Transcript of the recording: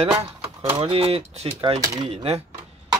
咧，佢嗰啲設計語言咧。